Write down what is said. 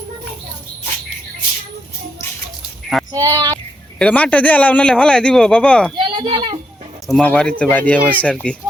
এটা মাঠটা দিয়ে লাভ, নাহলে ফলাই দিব বাবা। তো মা বাড়িতে বাড়িয়ে বসে আর কি।